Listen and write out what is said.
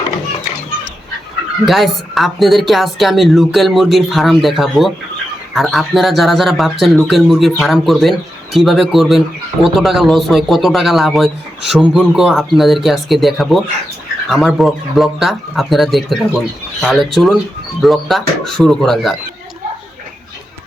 Guys, আপনাদেরকে আজকে আমি লোকাল মুরগির ফার্ম দেখাবো। আর আপনারা যারা যারা ভাবছেন লোকাল মুরগির ফার্ম করবেন, কিভাবে করবেন, কত টাকা লস হয়, কত টাকা লাভ হয়, সম্পূর্ণ আপনাদেরকে আজকে দেখাবো। আমার ব্লগটা আপনারা দেখতে থাকুন। তাহলে চলুন ব্লগটা শুরু করা যাক।